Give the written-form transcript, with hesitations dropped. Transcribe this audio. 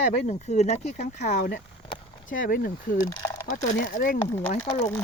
ไว้หนึ่งคืนนะขี้ค้างคาวเนี่ย แช่ไว้หนึ่งคืน เพราะตัวนี้เร่งหัวให้เขาลง